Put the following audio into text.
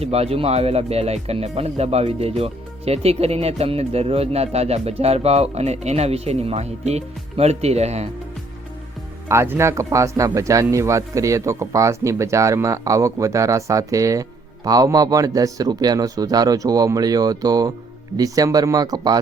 બાજુમાં આવેલા બેલ આઇકનને પણ દબાવી દેજો, જેથી કરીને તમને દરરોજના તાજા બજાર ભાવ અને એના વિશેની માહિતી મળતી રહે. આજના કપાસના બજારની વાત કરીએ તો કપાસની બજારમાં આવક વધારા સાથે ભાવમાં પણ 10 રૂપિયાનો સુધારો જોવા મળ્યો હતો. ડિસેમ્બરમાં કપાસ.